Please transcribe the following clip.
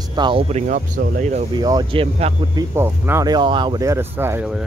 Start opening up, so later will be all jam packed with people. Now they all over the other side over there.